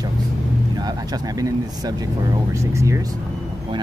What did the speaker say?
Jokes. You know, I trust me, I've been in this subject for over 6 years, going.